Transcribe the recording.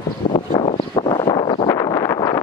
(no speech)